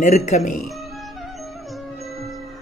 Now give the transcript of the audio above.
நெருக்கமே.